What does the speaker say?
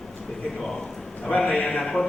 เป็นแค่กรอบแต่ว่าในอนาคต